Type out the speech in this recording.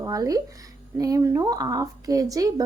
నేను half KG.